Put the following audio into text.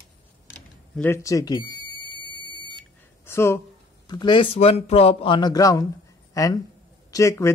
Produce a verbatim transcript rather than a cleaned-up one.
Let's check it. So place one probe on a ground and check whether.